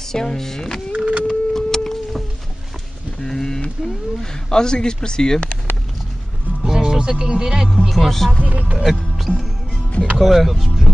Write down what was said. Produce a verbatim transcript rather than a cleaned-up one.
Hum. Hum. Ah, sei o que isto parecia. Puseste o saquinho direito, Miguel. Pois. Qual é?